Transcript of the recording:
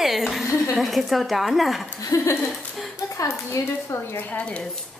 Look, it's Odonna. Look how beautiful your head is.